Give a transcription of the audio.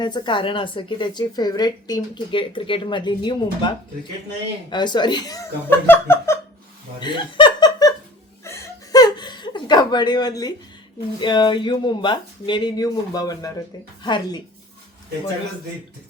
याचं कारण असं की त्याची favourite team क्रिकेटमधली new Mumba. Cricket नाही. सॉरी. कबड्डी भारी आहे. कबड्डीमधली you Mumba. मी आणि न्यू मुंबा बनणार होते, हारली. त्याच्याकडेच दे.